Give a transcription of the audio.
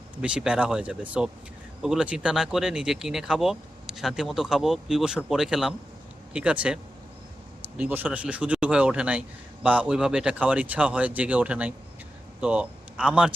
বেশি প্যারা হয়ে যাবে। সো ওগুলো চিন্তা না করে নিজে কিনে খাবো, শান্তি মতো খাবো। 2 বছর পরে খেলাম, ঠিক আছে, 2 বছর আসলে সুযোগ হয়ে ওঠে নাই বা ওইভাবে এটা খাওয়ার ইচ্ছা হয় জেগে ওঠে নাই। তো আমার।